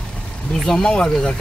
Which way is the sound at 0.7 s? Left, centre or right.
Centre.